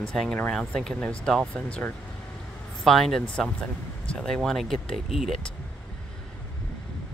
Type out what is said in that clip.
Hanging around thinking those dolphins are finding something, so they want to get to eat it.